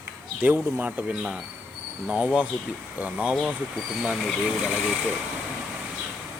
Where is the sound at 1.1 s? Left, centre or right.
Centre.